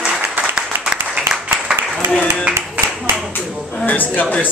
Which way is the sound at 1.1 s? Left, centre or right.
Centre.